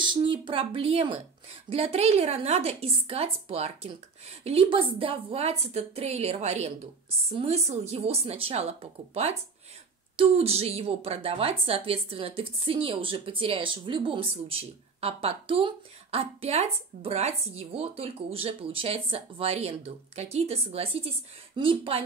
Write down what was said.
Лишние проблемы. Для трейлера надо искать паркинг, либо сдавать этот трейлер в аренду. Смысл его сначала покупать, тут же его продавать, соответственно, ты в цене уже потеряешь в любом случае, а потом опять брать его, только уже, получается, в аренду. Какие-то, согласитесь, непонятные.